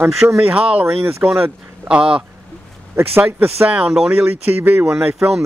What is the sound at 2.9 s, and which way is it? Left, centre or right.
Speech, right.